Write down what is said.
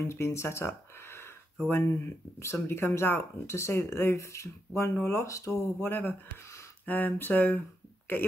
Being set up for when somebody comes out to say that they've won or lost or whatever. So get your